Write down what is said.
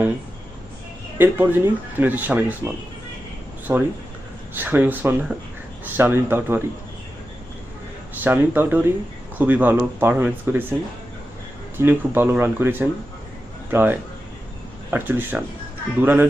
এরপর যিনি, তিনি হচ্ছে শামীম ওসমান, সরি শামীম ওসমান না, শামীম পাটোয়ারি। শামীম পাটোয়ারি খুবই ভালো পারফরমেন্স করেছেন, তিনিও খুব ভালো রান করেছেন, প্রায় 48 রান, 2 রানের।